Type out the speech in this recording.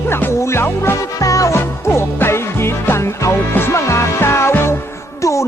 Naulaw lang taon ko kay gitan-aw ko sa mga tao.